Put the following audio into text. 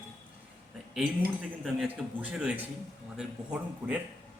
এই মুহূর্তে কিন্তু আমি আজকে বসে রয়েছি আমাদের বহরমপুরের।